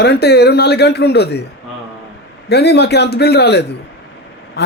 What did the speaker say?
Current 24 గంటలు ఉండేది, కానీ మాకు అంత బిల్ రాలేదు.